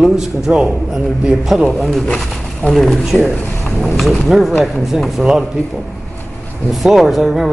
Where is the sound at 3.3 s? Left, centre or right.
Left.